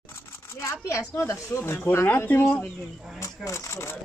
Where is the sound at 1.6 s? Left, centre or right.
Left.